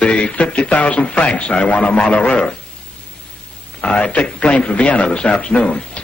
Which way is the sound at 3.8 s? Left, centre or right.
Left.